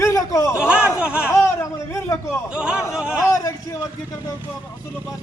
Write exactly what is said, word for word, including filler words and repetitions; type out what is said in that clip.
వీరులకు జోహార్, జోహార్. జోహార్ అమర వీరులకు. జోహార్, జోహార్. జోహార్ ఎస్సీ వర్గీకరణ అసలు.